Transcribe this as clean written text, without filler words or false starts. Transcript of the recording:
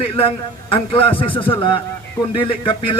Lang ang klase sa sala, kundi kapila.